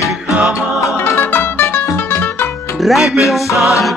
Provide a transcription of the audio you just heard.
Radio.